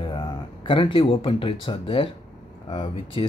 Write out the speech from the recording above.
Currently open trades are there, which is